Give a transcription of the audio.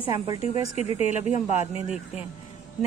Sample tube है, इसकी detail अभी हम बाद में देखते हैं।